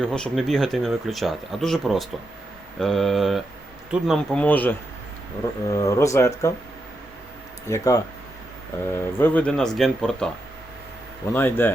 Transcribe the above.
Його, щоб не бігати і не виключати? А дуже просто. Тут нам поможе розетка, яка виведена з генпорта. Вона йде.